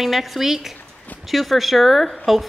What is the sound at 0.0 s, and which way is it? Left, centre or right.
A woman's voice, centre.